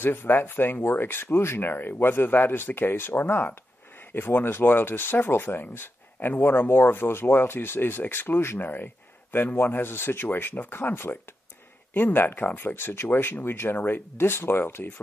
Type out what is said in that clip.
If that thing were exclusionary, whether that is the case or not. If one is loyal to several things, and one or more of those loyalties is exclusionary, then one has a situation of conflict. In that conflict situation, we generate disloyalty from